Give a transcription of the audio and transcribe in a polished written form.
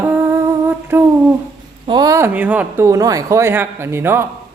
ตู้ โอ้ มีฮอดตู้น้อยคอยฮักอันนี้เนาะ.